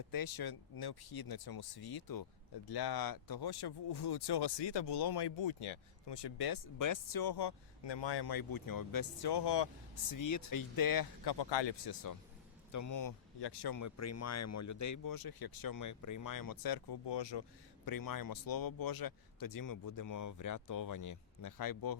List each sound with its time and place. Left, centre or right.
0.1 s speech: left
12.7 s speech: left
13.4 s speech: left
17.8 s speech: left